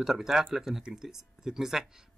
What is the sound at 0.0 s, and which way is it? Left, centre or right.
Speech, centre.